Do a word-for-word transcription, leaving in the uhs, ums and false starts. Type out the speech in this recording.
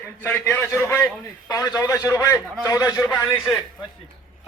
साडे तेराशे रुपये, पावणे चौदाशे रुपये, चौदाशे रुपये अनिल शेठ.